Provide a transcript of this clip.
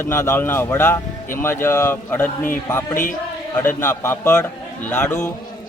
અડદના દાળના વડા તેમજ અડદની પાપડી, અડદના પાપડ, લાડુ.